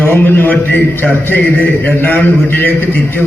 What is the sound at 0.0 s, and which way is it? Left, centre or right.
Speech, left.